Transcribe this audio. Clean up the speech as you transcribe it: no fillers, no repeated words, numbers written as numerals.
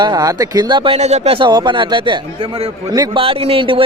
అంతే కింద పైన చెప్పేసా ఓపెన్ అట్లయితే. అంతే మరి. నీకు బాడికి నీ ఇంటికి.